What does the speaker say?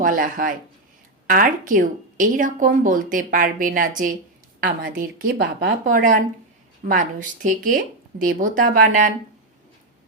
বলা হয়। আর কেউ এই রকম বলতে পারবে না যে আমাদেরকে বাবা পড়ান, মানুষ থেকে দেবতা বানান।